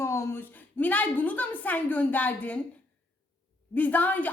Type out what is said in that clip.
Olmuş. Miray, bunu da mı sen gönderdin? Biz daha önce